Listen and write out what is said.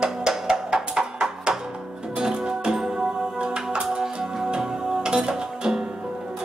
(no speech)